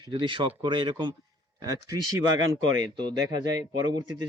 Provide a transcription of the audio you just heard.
যদি শখ করে এরকম কৃষি বাগান করে, তো দেখা যায় পরবর্তীতে।